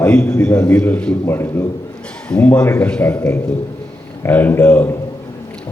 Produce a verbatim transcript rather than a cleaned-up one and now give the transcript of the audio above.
ಐದು ದಿನ ನೀರಲ್ಲಿ ಶೂಟ್ ಮಾಡಿದ್ದು ತುಂಬಾ ಕಷ್ಟ ಆಗ್ತಾ ಇತ್ತು. ಆ್ಯಂಡ್.